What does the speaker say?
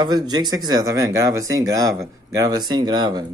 Do jeito que você quiser, tá vendo? Grava sem grava, grava sem grava.